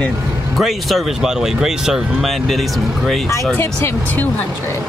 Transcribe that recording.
Great service, by the way. Great service. My man did some great service. I tipped him 200.